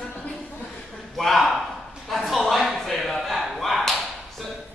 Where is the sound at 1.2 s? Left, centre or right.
Centre.